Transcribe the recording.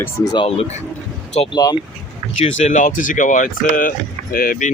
X'imizi aldık. Toplam 256 GB'ı.